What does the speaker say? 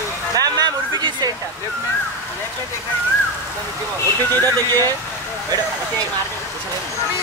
Ma'am ma'am Urfi ji centre. Urfi ji इधर देखिए।